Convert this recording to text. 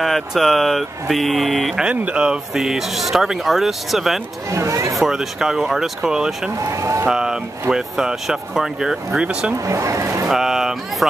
At the end of the Starving Artists event for the Chicago Artists Coalition with Chef Corin Grieveson from